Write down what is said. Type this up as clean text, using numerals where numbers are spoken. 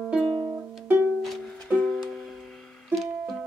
(no speech)